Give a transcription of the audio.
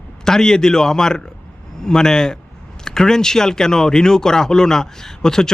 তাড়িয়ে দিল, আমার মানে ক্রেডেনশিয়াল কেন রিনিউ করা হলো না, অথচ।